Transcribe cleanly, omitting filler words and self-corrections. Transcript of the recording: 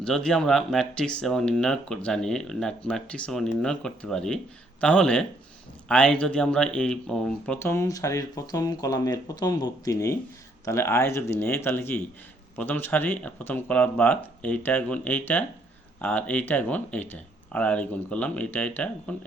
যদি আমরা ম্যাট্রিক্স এবং নির্ণায়ক জানি, ম্যাট্রিক্স এবং নির্ণয় করতে পারি, তাহলে আই যদি আমরা এই প্রথম সারির প্রথম কলামের প্রথম ভুক্তি নিই, তাহলে আই যদি নেই, তাহলে কি প্রথম সারি আর প্রথম কলাম বাদ, এইটা গুণ এইটা আর এইটা গুণ এইটা, আড়াআড়ি গুণ করলাম, এইটা এইটা গুণ।